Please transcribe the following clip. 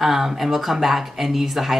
And we'll come back and use the highlight.